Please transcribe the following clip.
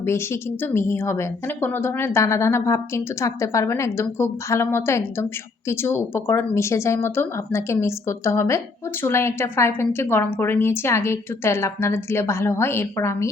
বেশি কিন্তু মিহি হবে। এখানে কোনো ধরনের দানা দানা ভাব কিন্তু থাকতে পারবে না, একদম খুব ভালো মতো একদম সবকিছু উপকরণ মিশে যায় মতো আপনাকে মিক্স করতে হবে। চুলায় একটা ফ্রাই প্যানকে গরম করে নিয়েছি। আগে একটু তেল আপনারা দিলে ভালো হয়। এরপর আমি